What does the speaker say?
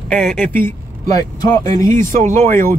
And if he like talk, and he's so loyal.